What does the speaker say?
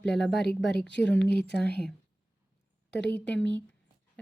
आपल्याला बारीक बारीक चिरून घ्यायचा आहे. तर इथे मी